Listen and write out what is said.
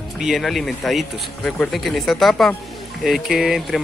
Bien alimentaditos. Recuerden que en esta etapa hay que entre